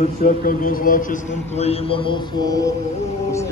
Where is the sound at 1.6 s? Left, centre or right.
Left.